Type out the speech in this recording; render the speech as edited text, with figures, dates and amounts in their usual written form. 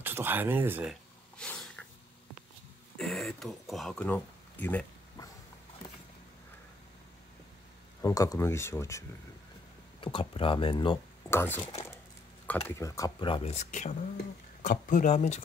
ちょっと早めにですね。琥珀の夢。本格麦焼酎とカップラーメンの元祖。買ってきます。カップラーメン好きやな。カップラーメン。